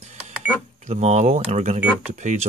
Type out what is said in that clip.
to the model, and we're going to go to page